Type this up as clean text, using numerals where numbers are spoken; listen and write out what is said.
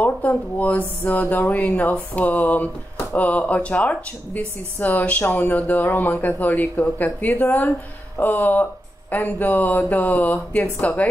Important was the ruin of a church. This is shown the Roman Catholic Cathedral, and the excavation.